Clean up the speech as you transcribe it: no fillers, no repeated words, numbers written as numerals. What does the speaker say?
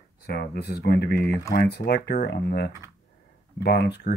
So this is going to be line selector on the bottom screw.